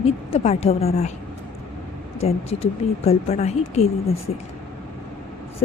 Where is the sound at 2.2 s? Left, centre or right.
Centre.